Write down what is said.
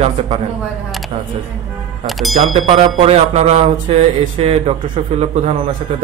জানতে পারেন। আচ্ছা আচ্ছা, জানতে পারার পরে আপনারা হচ্ছে এসে ডক্টর শফিউল্লাহ প্রধান ওনার সাথে।